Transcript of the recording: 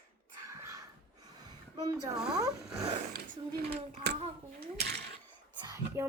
자, 먼저 준비물 다 하고, 자,